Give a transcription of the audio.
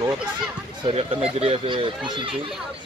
فريق النادي الرياضي تموشنتي.